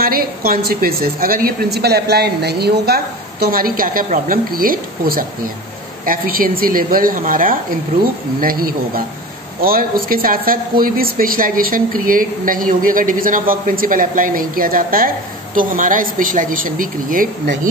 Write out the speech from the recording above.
हमारे कॉन्सिक्वेंसेस, अगर ये प्रिंसिपल अप्लाई नहीं होगा तो हमारी क्या क्या प्रॉब्लम क्रिएट हो सकती हैं। एफिशिएंसी लेवल हमारा इम्प्रूव नहीं होगा और उसके साथ साथ कोई भी स्पेशलाइजेशन क्रिएट नहीं होगी। अगर division of work principle apply नहीं किया जाता है तो हमारा स्पेशलाइजेशन भी क्रिएट नहीं।